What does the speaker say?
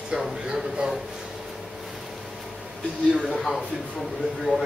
Tell me I'm about a year and a half in front of everyone.